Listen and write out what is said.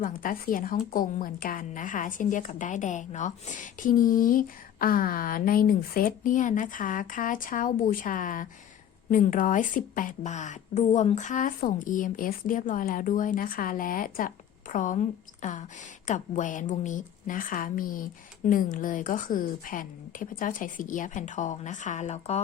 หวังต้าเซียนฮ่องกงเหมือนกันนะคะ เช่นเดียวกับด้ายแดงเนาะทีนี้ ใน 1 เซตเนี่ยนะคะ ค่าเช่าบูชา 118 บาท รวมค่าส่ง EMS เรียบร้อยแล้วด้วยนะคะ และจะพร้อม กับแหวนวงนี้นะคะ มี 1 เลยก็คือแผ่นเทพเจ้าไฉสิงเอียะแผ่นทองนะคะ แล้วก็